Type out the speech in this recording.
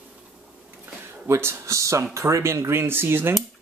With some Caribbean green seasoning.